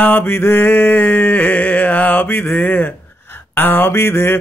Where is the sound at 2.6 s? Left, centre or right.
Left.